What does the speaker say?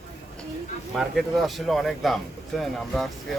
মার্কেটে তো আসলে অনেক দাম, বুঝছেন? আমরা আজকে।